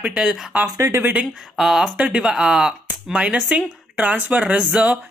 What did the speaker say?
Capital after dividing, after minusing transfer reserve.